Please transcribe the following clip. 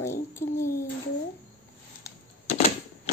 Ai, que lindo.